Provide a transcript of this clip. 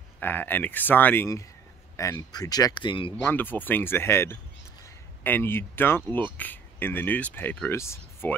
and exciting and projecting wonderful things ahead, and you don't look in the newspapers for